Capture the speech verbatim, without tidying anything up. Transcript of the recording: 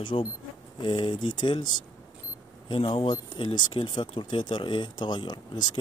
Job details. هنا اهوت ال scale factor تقدر إيه تغيره. ال scale.